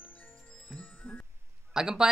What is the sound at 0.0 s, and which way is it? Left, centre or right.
Music, left.